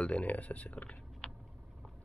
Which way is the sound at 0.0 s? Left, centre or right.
Left.